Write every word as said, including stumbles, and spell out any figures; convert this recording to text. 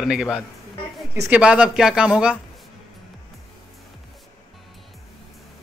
करने के बाद इसके बाद अब क्या काम होगा?